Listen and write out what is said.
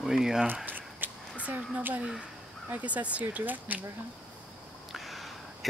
Is there nobody? I guess that's your direct number, huh?